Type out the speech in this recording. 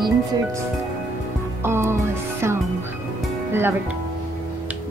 It's awesome. Love it.